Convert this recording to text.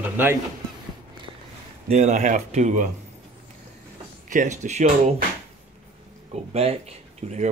Tonight. Then I have to catch the shuttle, go back to the airport.